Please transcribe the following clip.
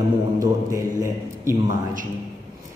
Mondo delle immagini.